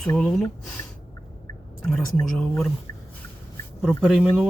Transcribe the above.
Головну. Раз ми вже говоримо про перейменування.